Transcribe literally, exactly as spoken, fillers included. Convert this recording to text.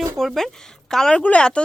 করবেন। কালারগুলো এত।